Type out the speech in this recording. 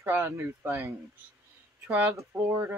Try new things. Try the Florida.